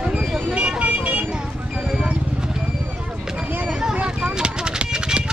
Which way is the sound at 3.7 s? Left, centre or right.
Centre.